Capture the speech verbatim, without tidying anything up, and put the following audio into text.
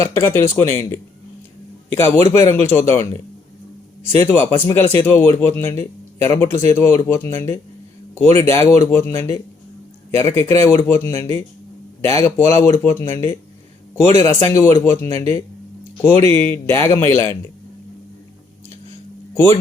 కరెక్ట్గా తెలుసుకొనేయండి. ఇక ఓడిపోయే రంగులు చూద్దామండి. సేతువ పసిమికల సేతువ ఓడిపోతుందండి. ఎర్రబొట్ల సేతువ ఓడిపోతుందండి. కోడి డాగ ఓడిపోతుందండి. ఎర్ర కిక్కరాయ ఓడిపోతుందండి. డాగ పోలా ఓడిపోతుందండి. కోడి రసంగి ఓడిపోతుందండి. కోడి డాగ మైల అండి. కోడి.